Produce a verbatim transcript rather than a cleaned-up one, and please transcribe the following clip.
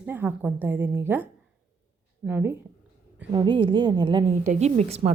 ಹಾಕ್ಕೊತಾ ಇದ್ದೀನಿ ಈಗ. ನೋಡಿ ನೋಡಿ ಇಲ್ಲಿ ನಾನೆಲ್ಲ ನೀಟಾಗಿ ಮಿಕ್ಸ್ ಮಾಡಿ.